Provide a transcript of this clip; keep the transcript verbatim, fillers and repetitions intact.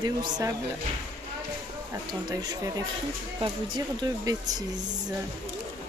Déhoussable. Attendez, je vérifie pour pas vous dire de bêtises.